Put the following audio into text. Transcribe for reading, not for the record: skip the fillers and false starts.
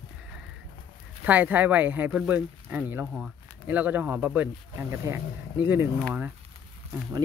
ถ่ายไว้ให้เพิ่นเบิ่ง อันนี้เราห่อ นี่เราก็จะห่อบับเบิ้ลกันกระแทก นี่คือหนึ่งหน่อนะ วัน